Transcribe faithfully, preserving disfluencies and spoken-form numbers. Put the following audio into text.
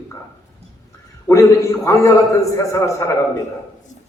우리는 이 광야 같은 세상을 살아갑니다.